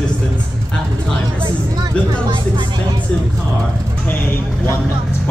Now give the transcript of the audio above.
Existence at the time. This is the most expensive car, K1.